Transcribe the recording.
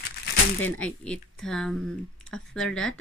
And then I eat after that.